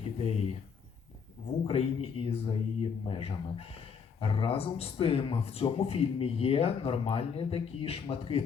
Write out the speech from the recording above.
Ідей в Україні і за її межами. Разом з тим, в цьому фільмі є нормальні такі шматки.